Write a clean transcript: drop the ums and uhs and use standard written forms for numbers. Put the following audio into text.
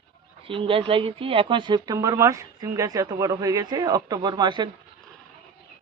সিম গাছ লাগিয়েছি, এখন সেপ্টেম্বর মাস, সিম গাছ এত বড় হয়ে গেছে। অক্টোবর মাসে।